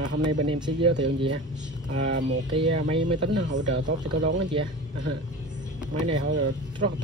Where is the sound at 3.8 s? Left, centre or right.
Right.